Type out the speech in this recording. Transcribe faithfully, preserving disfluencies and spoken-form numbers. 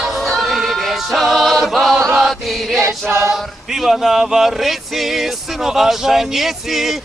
Вечар, багаты вечар. Піва наварыце, сыну ажаніце.